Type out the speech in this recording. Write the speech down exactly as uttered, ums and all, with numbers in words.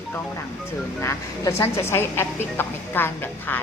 กล้องหลังเธอนะเดี๋ยวฉันจะใช้แอป TikTok ในการแบบถ่าย